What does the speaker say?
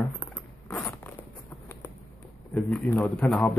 If you know, depending on how